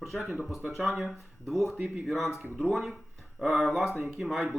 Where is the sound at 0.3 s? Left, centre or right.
Centre.